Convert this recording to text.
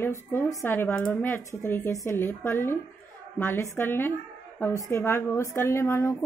उसको सारे बालों में अच्छी तरीके से लेप कर लें, मालिश कर लें और उसके बाद वॉश कर लें बालों को।